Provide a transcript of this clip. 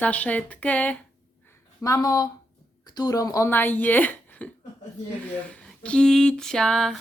Saszetkę. Mamo, którą ona je? Nie wiem. Kicia.